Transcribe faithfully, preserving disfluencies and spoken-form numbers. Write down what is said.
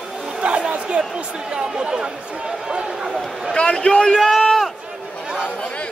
Πουτάνας και πούστη γαμώτο. Καριόλια!